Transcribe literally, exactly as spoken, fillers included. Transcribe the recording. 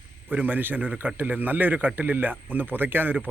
ഒരു മനുഷ്യനൊരു കട്ടിലില്ല, നല്ലൊരു കട്ടിലില്ല, ഒന്ന് പുതയ്ക്കാനൊരു.